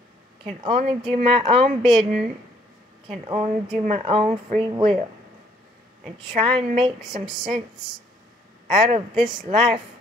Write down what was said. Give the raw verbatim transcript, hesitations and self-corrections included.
Can only do my own bidding, can only do my own free will, and try and make some sense out of this life.